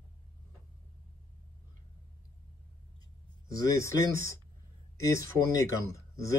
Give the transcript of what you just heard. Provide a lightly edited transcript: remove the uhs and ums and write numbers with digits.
This lens is for Nikon. The